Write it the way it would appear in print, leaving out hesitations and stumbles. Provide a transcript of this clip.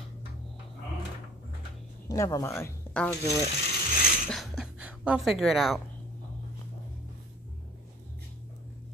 Never mind. I'll do it. I'll figure it out.